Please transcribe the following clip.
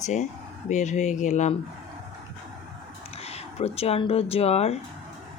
বের হয়ে গেলাম। প্রচণ্ড জ্বর।